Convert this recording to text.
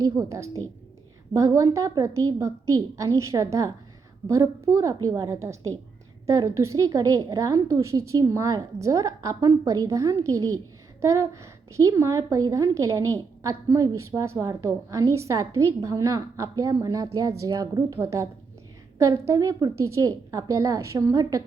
होत असते. भगवंताप्रती भक्ती आणि श्रद्धा भरपूर आपली वाढत असते. तर दुसरीकडे रामतुळशीची माळ जर आपण परिधान केली तर ही माळ परिधान केल्याने आत्मविश्वास वाढतो आणि सात्विक भावना आपल्या मनातल्या जागृत होतात. कर्तव्यपूर्तीचे आपल्याला 100%